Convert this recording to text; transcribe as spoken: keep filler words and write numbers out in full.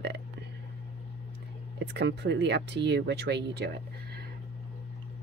It's completely up to you which way you do it.